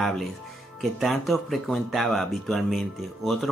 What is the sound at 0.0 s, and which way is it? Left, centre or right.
Speech, centre.